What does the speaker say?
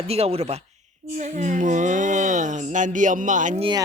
네가 울어봐. 뭐, 난 네 엄마 아니야.